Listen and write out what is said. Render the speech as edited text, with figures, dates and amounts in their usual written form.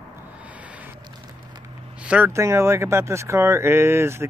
Third thing I like about this car is the